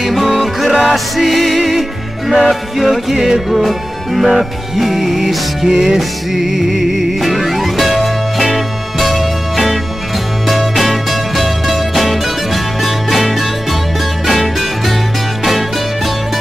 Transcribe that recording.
Μου κρασί να πιω κι εγώ, να πιεις κι εσύ.